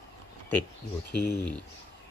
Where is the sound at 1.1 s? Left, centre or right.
Left.